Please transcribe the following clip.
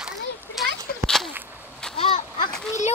Они прячутся, а.